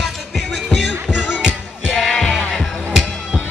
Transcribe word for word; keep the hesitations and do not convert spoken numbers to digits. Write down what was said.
To be with you. Yeah.